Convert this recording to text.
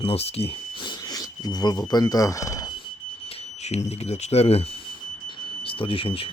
Jednostki Volvo Penta, silnik D4, 110.